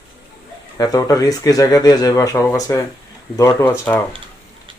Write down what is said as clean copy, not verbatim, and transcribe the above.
এত একটা রিস্কি জায়গা দিয়ে যাইবা, সবার কাছে দোয়া টোয়া চাও।